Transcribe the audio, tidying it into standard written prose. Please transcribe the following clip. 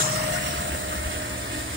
(no speech)